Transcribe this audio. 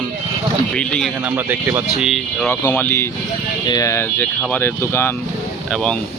Building এখানে আমরা দেখতে পাচ্ছি, রকমালি যে খাবারের দোকান এবং।